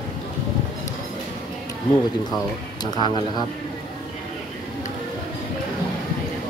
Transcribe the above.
หมู่ก็กินข้าวข้างๆ กันแล้วครับ